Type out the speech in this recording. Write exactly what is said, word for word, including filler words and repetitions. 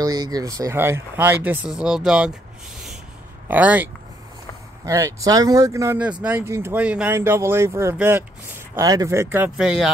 Really eager to say hi. Hi, this is Little Dog. All right. All right. So I've been working on this nineteen twenty-nine double A for a bit. I had to pick up a uh,